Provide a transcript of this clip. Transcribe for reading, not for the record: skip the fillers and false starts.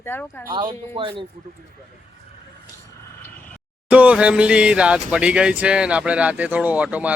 આવડતું કોઈ નહીં, ખોટું પેલું કરે. તો ફેમિલી, રાત પડી ગઈ છે અને આપણે રાતે થોડો ઓટો.